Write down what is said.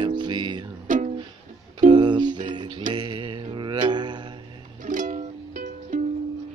Feel perfectly right.